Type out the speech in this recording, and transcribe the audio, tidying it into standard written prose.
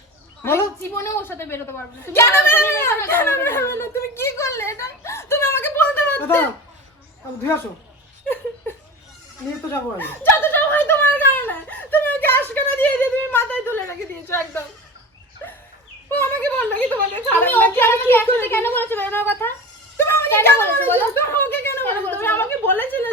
বলো। জীবনে ওর সাথে বেরোতে পারবো না। তুমি কেন বেরোবে না? কেন বেরোবে না? তুমি কি করলে এটা? তুমি আমাকে বলতে পারতে। দাঁড়াও, আমি ধুয়ে আসো, নিয়ে তো যাবো আমি। যত সব হয় তোমার কারণে। তুমি ওকে আশকারা দিয়ে দিয়ে তুমি মাথায় তুলে রেখে দিয়েছো একদম। ও আমাকে বললো কি তোমাকে খারাপ তুমি ওকে আমাকে একসাথে কেন বলেছো বেরোনোর কথা? তুমি আমাকে কেন কেন বলেছো বলেছো? বলো? তুমি ওকে কেন বলেছো? তুমি আমাকে বলেছিলে।